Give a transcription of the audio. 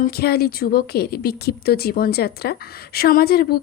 খেয়ালি যুবকের বিক্ষিপ্ত জীবনযাত্রা সমাজের বুক।